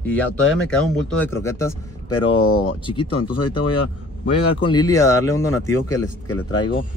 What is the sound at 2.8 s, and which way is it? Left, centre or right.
Speech, centre.